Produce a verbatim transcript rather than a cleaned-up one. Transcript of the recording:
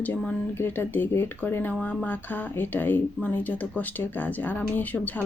যেমন গ্রেটার দিয়ে গ্রেট করে নেওয়া, মাখা, এটাই মানে যত কষ্টের কাজ। আর আমি এসব ঝাল।